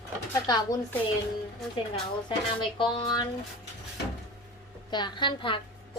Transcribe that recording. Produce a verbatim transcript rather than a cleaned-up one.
แล้วก็วุ้นเส้นวุ้นเส้นก็เอาใส่น้ำไว้ก่อน ก็หั่นผัก